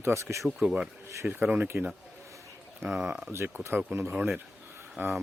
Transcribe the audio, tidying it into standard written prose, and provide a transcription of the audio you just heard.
তো আজকে শুক্রবার, সে কারণে কিনা যে কোথাও কোনো ধরনের।